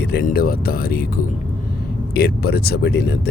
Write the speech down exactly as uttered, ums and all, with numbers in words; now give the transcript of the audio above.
రెండవ తారీఖు ఏర్పరచబడిన.